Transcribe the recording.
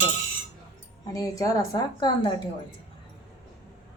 आणि याच्यावर असा कांदा ठेवायचा.